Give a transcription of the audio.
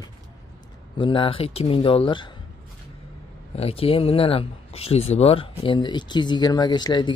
Bu narxi $2000. Keyin bundan ham kuchlisi bor. Endi 220 ga ishlaydigan.